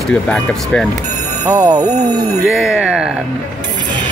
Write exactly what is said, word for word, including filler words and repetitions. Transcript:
Do a backup spin. Oh, ooh, yeah.